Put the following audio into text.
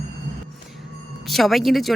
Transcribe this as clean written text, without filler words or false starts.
সবাই কিন্তু।